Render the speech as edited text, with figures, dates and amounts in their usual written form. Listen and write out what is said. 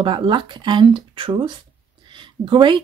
About luck and truth. Great.